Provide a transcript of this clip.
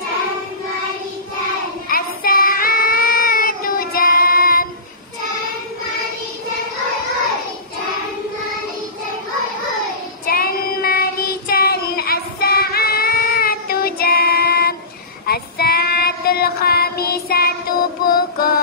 As-sa'atu jam. Can mali can as-sa'atu jam. As-sa'atul khamisatu pukul.